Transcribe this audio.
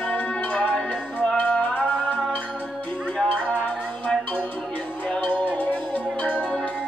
Mbuo yietc zuangx fin-yangh maiv dungx yietc hnyouv.